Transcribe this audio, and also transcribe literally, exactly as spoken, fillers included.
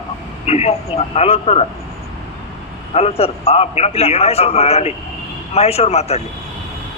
Hello sir, hello sir. ಹಾ madam. ಇಲ್ಲ, ಮಹೇಶ್ ಅವ್ರು ಮಾತಾಡ್ಲಿ, ಮಹೇಶ್ ಅವ್ರು ಮಾತಾಡ್ಲಿ.